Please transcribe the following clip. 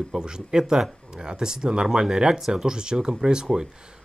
Повышен. Это относительно нормальная реакция на то, что с человеком происходит.